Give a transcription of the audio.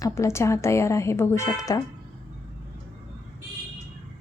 आपला चहा तयार आहे, बघू शकता.